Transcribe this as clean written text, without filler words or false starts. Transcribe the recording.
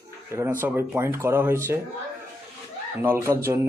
এখানে সব ওই পয়েন্ট করা হয়েছে নলকার জন্য।